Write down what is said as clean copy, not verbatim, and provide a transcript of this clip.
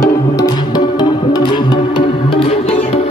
(no speech)